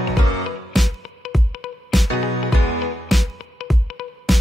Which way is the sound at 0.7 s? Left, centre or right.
Centre.